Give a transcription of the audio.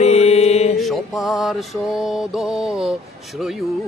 সপার্ষদ শ্রয়ু।